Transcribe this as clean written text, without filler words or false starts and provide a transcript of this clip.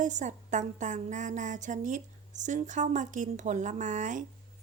สัตว์ต่างๆ นานาชนิดซึ่งเข้ามากินผลไม้